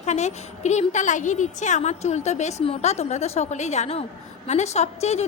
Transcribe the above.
এখানে ক্রিমটা লাগিয়ে দিচ্ছে। আমার চুল তো বেশ মোটা, তোমরা তো সকলেই জানো, মানে সবচেয়ে।